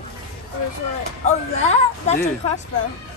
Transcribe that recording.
There's like, oh, that? That's a crossbow.